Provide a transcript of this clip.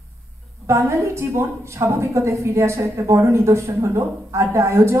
বাঙালি জীবন স্বাভাবিকতায় ফিরে আসার একটা বড় নিদর্শন হলো আড্ডা আয়োজন।